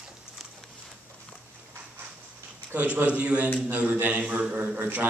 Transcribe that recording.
Coach, both you and Notre Dame are trying.